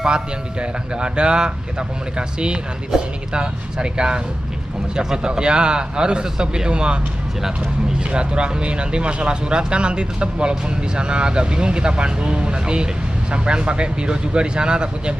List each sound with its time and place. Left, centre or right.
0.0 s speech: right
8.0 s speech: right